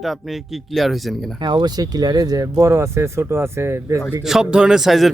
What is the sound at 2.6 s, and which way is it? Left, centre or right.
Speech, right.